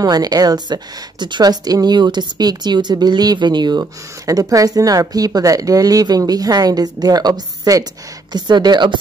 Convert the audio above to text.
Else to trust in you, to speak to you, to believe in you. And the person or people that they're leaving behind is they're upset. So they're upset.